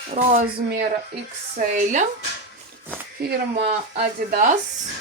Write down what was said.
Розмір XL. Фірма Adidas.